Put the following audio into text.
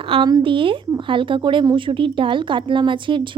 আম দিয়ে হালকা করে মুসুরির ডাল, কাতলা মাছের ঝোল।